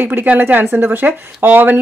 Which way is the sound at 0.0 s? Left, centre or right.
Right.